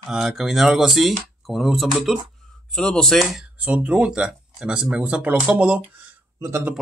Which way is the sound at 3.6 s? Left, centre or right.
Centre.